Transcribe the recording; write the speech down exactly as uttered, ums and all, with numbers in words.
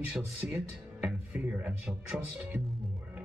Shall see it and fear, and shall trust in the Lord.